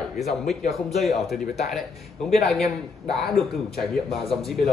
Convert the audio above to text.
Cái dòng mic không dây ở thời điểm hiện tại đấy. Không biết là anh em đã được thử trải nghiệm mà dòng JBL.